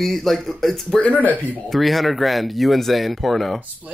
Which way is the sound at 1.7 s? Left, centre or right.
Centre.